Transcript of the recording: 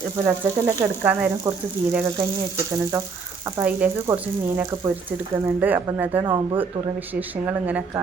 പുലർച്ചക്കെല്ലൊക്കെ എടുക്കാൻ നേരം കുറച്ച് ജീരകക്കഞ്ഞി വെച്ചേക്കുന്നു കേട്ടോ. അപ്പോൾ അതിലേക്ക് കുറച്ച് മീനൊക്കെ പൊരിച്ചെടുക്കുന്നുണ്ട്. അപ്പോൾ ഇന്നത്തെ നോമ്പ് തുറ വിശേഷങ്ങൾ ഇങ്ങനെയൊക്കെ.